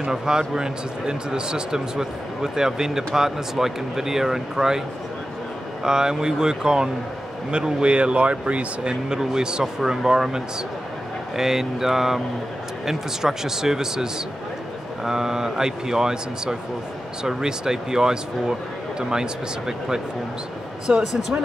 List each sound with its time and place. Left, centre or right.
0.1 s speech: centre
5.9 s speech: centre
9.1 s speech: centre
15.0 s speech: centre
21.1 s speech: centre